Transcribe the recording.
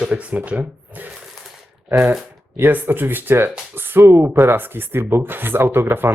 Kotek smyczy. Jest oczywiście superaski steelbook z autografami.